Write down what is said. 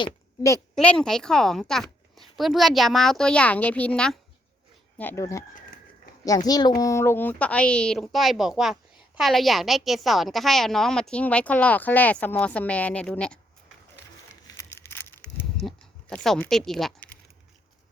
เด็กเล่นขายของจ้ะเพื่อนๆอย่ามาเอาตัวอย่างยายพินนะ เนี่ยดูนะ อย่างที่ลุงต้อยบอกว่า ถ้าเราอยากได้เกสรก็ให้เอาน้องมาทิ้งไว้ข้อลอกข้อแร่สมอสแมเนี่ยดูเนี่ย ผสมติดอีกละ